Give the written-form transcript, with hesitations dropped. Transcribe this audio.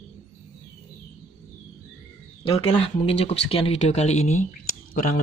Ya oke lah, mungkin cukup sekian video kali ini. Kurang